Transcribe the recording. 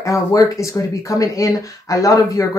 Work is going to be coming in. A lot of you are going